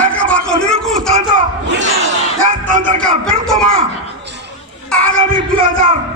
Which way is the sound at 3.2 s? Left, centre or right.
Centre.